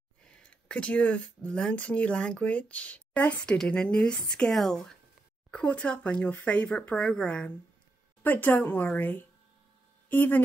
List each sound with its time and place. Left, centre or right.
0.2 s speech: centre
5.5 s speech: centre
8.2 s speech: left